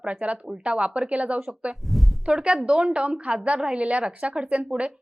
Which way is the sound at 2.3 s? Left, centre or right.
Centre.